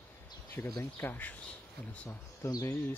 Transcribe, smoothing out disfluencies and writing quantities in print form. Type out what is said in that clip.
Chega a dar em cachos, olha só. Também.